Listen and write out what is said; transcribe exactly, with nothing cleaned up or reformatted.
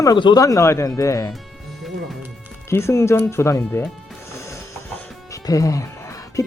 말고 조단이 나와야 되는데. 기승전 조단인데. 피펜.